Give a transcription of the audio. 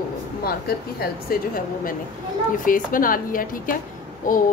Marker की help से जो है वो मैंने ये फेस बना लिया, ठीक है। और।